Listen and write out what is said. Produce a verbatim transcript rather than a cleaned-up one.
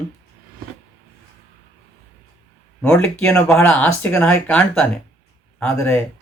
ನೋಡಲಿಕ್ಕೇನೋ ಬಹಳ ಆಸ್ತಿಕನ ಹಾಗೆ ಕಾಣ್ತಾನೆ, ಆದರೆ.